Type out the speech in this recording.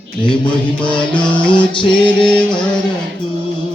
నీ మహిమలో చేరే వరకు.